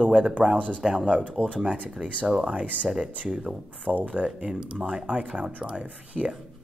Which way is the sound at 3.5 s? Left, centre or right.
Right.